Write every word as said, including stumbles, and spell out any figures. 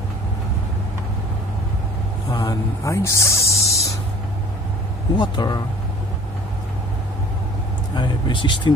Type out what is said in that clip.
And ice water. I have a sixteen.